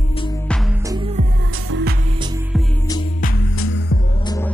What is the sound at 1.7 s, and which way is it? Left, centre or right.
Music, right.